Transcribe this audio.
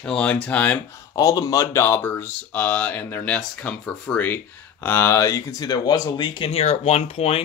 A long time. All the mud daubers and their nests come for free. You can see there was a leak in here at one point.